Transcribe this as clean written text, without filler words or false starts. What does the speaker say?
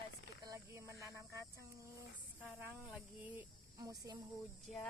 Kita lagi menanam kacang nih. Sekarang lagi musim hujan.